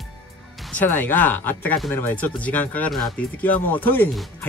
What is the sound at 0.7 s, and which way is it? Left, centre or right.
Speech, centre.